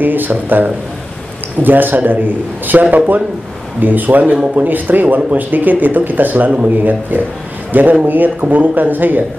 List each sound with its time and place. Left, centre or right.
0.0 s speech: right